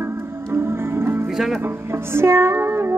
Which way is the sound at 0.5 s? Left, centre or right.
Right.